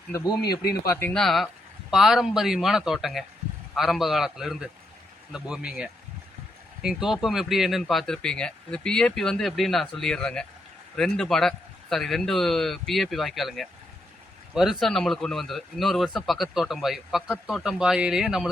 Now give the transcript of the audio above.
இந்த பூமி எப்படின்னு பார்த்தீங்கன்னா பாரம்பரியமான தோட்டங்க. ஆரம்ப காலத்துலேருந்து இந்த பூமிங்க. நீங்கள் தோப்பும் எப்படி என்னன்னு பார்த்துருப்பீங்க. இந்த பிஏபி வந்து எப்படின்னு நான் சொல்லிடுறேங்க. ரெண்டு பிஏபி வாய்க்காலுங்க. வருஷம் நம்மளுக்கு ஒன்று வந்துடும். இன்னொரு வருஷம் பக்கத்து தோட்டம் பாய், பக்கத்து தோட்டம் பாயிலேயே நம்மளுக்கு.